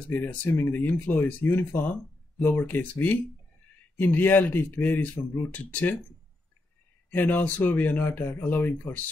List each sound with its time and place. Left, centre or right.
0.1 s speech: left
7.1 s speech: left